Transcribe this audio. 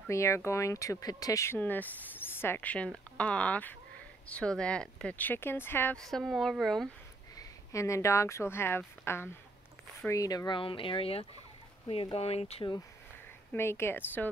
We are going to partition this section off so that the chickens have some more room and the dogs will have free to roam area. We are going to make it so